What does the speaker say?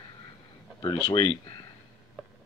Pretty sweet.